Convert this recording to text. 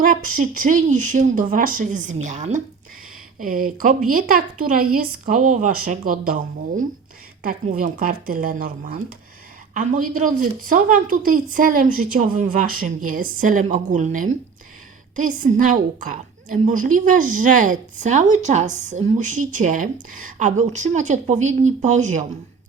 Przyczyni się do Waszych zmian. Kobieta, która jest koło Waszego domu, tak mówią karty Lenormand. A moi drodzy, co Wam tutaj celem życiowym Waszym jest, celem ogólnym? To jest nauka. Możliwe, że cały czas musicie, aby utrzymać odpowiedni poziom.